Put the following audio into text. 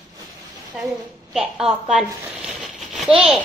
แป๊บนึงแกะออกก่อน นี่